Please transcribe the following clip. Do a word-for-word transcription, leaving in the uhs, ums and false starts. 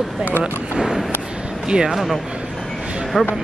But yeah, I don't know. Her.